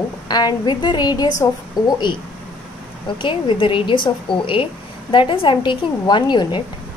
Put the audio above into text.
and with the radius of OA, okay, with the radius of OA, that is I am taking 1 unit.